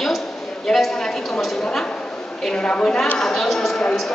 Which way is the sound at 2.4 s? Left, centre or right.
Centre.